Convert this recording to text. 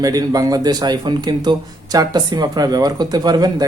Made in Bangladesh iPhone কিন্তু 4টা সিম আপনারা ব্যবহার করতে পারবেন।